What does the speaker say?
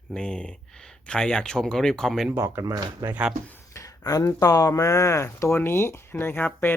นี่ใครอยากชมก็รีบคอมเมนต์บอกกันมานะครับ อันต่อมาตัวนี้นะครับเป็น